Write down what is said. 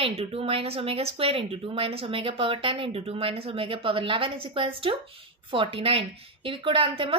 Into 2 minus omega square into 2 minus omega power 10 into 2 minus omega power 11 is equals to 49. ఇవి కూడా అంతేమా.